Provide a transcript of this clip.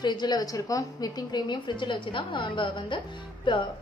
ஃப்ரிட்ஜில் வச்சுருக்கோம். விப்பிங் க்ரீமையும் ஃப்ரிட்ஜில் வச்சு தான் நம்ம வந்து.